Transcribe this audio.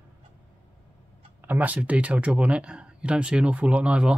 A massive detail job on it. You don't see an awful lot neither.